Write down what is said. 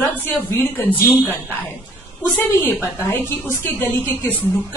Drugs या weed consume करता है, उसे भी ये पता है कि उसके गली के किस नुक्कड़।